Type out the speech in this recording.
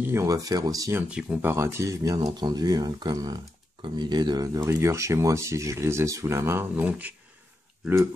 On va faire aussi un petit comparatif, bien entendu, hein, comme il est de rigueur chez moi si je les ai sous la main. Donc le